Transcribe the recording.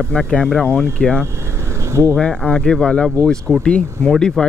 अपना camera on किया, वो है आगे वाला वो स्कूटी मॉडिफाइड।